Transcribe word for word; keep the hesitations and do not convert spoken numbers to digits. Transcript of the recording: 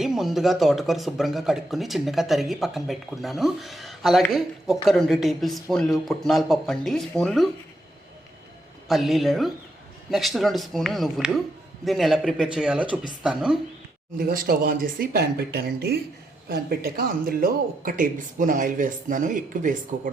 ముందుగా తోటకూర శుభ్రంగా కడుక్కుని చిన్నగా తరిగి పక్కన పెట్టుకున్నాను. అలాగే ఒక్క రెండు టేబుల్ స్పూన్లు పుట్నాల పప్పు అండి, స్పూన్లు పల్లీలు, నెక్స్ట్ రెండు స్పూన్లు నువ్వులు. దీన్ని ఎలా ప్రిపేర్ చేయాలో చూపిస్తాను. ముందుగా స్టవ్ ఆన్ చేసి ప్యాన్ పెట్టానండి. ప్యాన్ పెట్టాక అందులో ఒక్క table spoon oil వేస్తున్నాను, ఎక్కువ వేసుకోకూడదు.